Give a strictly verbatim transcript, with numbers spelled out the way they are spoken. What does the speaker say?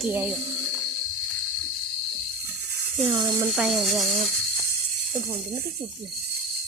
กียร์อยู่ นี่มันไปอย่างเดียวนะครับ แต่ผมจะไม่ได้หยุดเลย